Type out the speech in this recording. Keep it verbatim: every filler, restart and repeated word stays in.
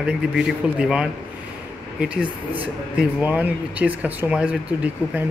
Having the beautiful divan. It is the one which is customized with the decoupage.